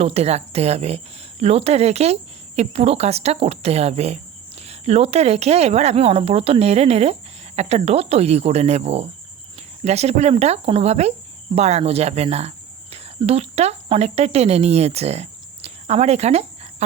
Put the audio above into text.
লোতে রাখতে হবে। লোতে রেখেই এই পুরো কাজটা করতে হবে। লোতে রেখে এবার আমি অনবরত নেড়ে নেড়ে একটা ডো তৈরি করে নেব। গ্যাসের ফ্লেমটা কোনোভাবেই বাড়ানো যাবে না। দুধটা অনেকটাই টেনে নিয়েছে। আমার এখানে।